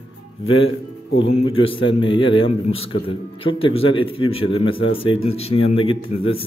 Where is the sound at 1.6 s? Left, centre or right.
Left.